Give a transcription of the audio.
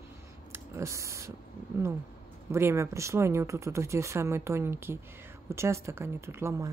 Ну, время пришло, они вот тут, вот, где самый тоненький участок, они тут ломают.